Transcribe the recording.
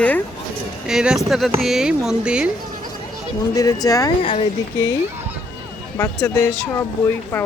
এই রাস্তাটা দিয়েই মন্দিরে যায়, আর এদিকেই বাচ্চাদের সব বই পাওয়া।